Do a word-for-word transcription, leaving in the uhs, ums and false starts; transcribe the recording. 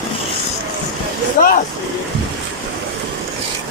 Stop!